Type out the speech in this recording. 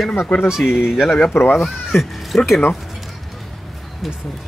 Ya no me acuerdo si ya la había probado. Creo que no.